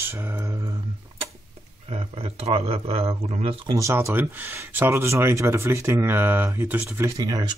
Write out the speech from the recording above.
Hoe noem je dat? Condensator in. Ik zou er dus nog eentje bij de verlichting, hier tussen de verlichting ergens.